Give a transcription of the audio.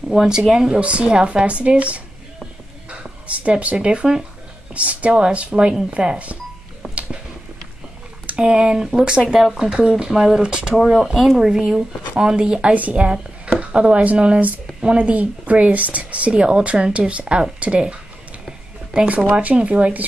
Once again, you'll see how fast it is. Steps are different, still as lightning fast. And looks like that'll conclude my little tutorial and review on the Icy app, otherwise known as one of the greatest Cydia alternatives out today. Thanks for watching. If you like this